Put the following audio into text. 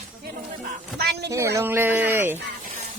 บ้านไม่ เทลงเลย